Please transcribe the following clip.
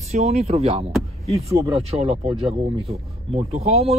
Troviamo il suo bracciolo appoggiagomito molto comodo.